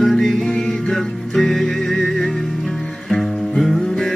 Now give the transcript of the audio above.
だって。